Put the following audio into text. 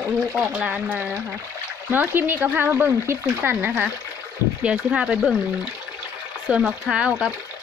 ลูกออกหลานมานะคะ เนาะ คลิปนี้ก็พามาเบิ่งคลิปสั้นๆ นะคะ เดี๋ยวสิพาไปเบิ่งสวนมะพร้าวกับ